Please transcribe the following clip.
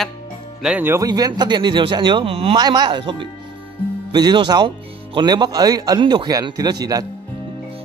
Đấy là nhớ vĩnh viễn, tắt điện đi thì nó sẽ nhớ mãi mãi ở vị trí số 6. Còn nếu bác ấy ấn điều khiển thì nó chỉ là.